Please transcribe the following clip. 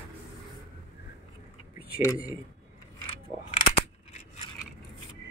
पीछे से। वाह।